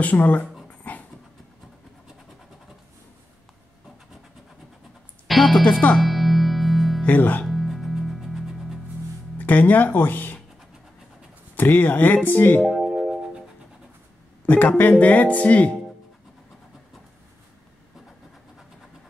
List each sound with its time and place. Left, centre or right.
0.0 s speech: left
5.3 s music: centre
7.1 s speech: left
7.4 s music: centre
9.4 s speech: left
11.5 s speech: left
12.6 s music: centre
14.4 s speech: left